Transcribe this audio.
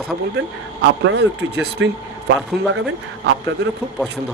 কথা বলবেন, আপনারাও একটু জেসমিন পারফিউম লাগাবেন, আপনাদেরও খুব পছন্দ।